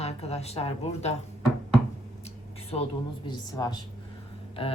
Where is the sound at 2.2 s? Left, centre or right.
Centre.